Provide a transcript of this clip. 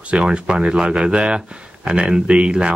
The orange branded logo there, and then the